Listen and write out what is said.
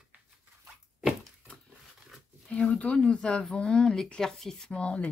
Et au dos, nous avons l'éclaircissement des